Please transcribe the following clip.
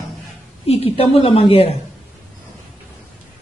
Y quitamos la manguera.